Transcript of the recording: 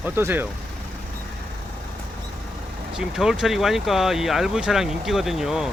어떠세요? 지금 겨울철이고 하니까 이 RV 차량 인기거든요.